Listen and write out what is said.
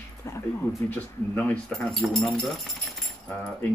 It would be just nice to have your number in.